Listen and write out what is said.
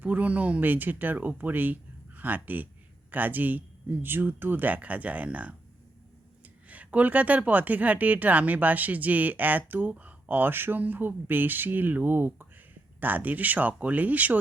পুরনো মেঝেটার ওপরেই হাঁটে, কাজেই জুতো দেখা যায় না। কলকাতার পথে ঘাটে ট্রামে বাসে যে এত অসম্ভব বেশি লোক, তাদের সকলেই।